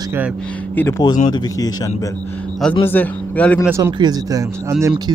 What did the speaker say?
Subscribe, hit the post notification bell. As mi seh, we are living in some crazy times, and dem kids.